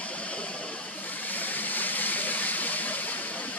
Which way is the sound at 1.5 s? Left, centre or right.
Left.